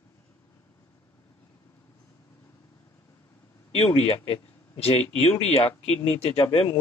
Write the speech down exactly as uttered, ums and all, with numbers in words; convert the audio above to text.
ইউরিয়াকে। যে ইউরিয়া কিডনিতে যাবে।